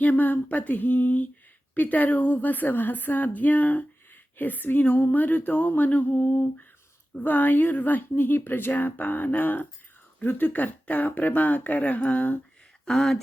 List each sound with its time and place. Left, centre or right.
0.0 s speech: left
12.8 s speech: centre